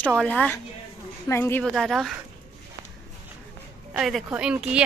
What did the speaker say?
Stall है मेहंदी वगैरह। अरे देखो, इनकी ये।